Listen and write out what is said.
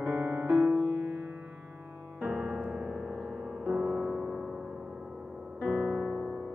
(no speech)